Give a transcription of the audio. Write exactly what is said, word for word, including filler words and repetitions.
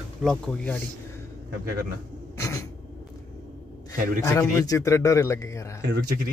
Lock होगी गाड़ी। अब क्या करना? हैंड ब्रेक अरे मुझे इतना डर लगेगा। Hand brake check.